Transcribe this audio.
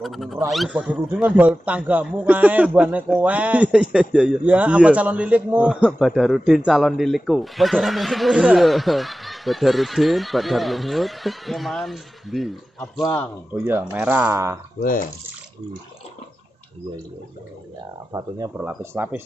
Rai Badarudin kan tanggamu kae, mbane kowe. Iya. Ya, apa calon lilikmu? Badarudin calon lilikku. Calon lilikmu ya. Iya. Badarudin, Badar Lumut. Iya, Man. Di. Abang. Oh iya, merah. Gue. Iya. Batunya berlapis-lapis.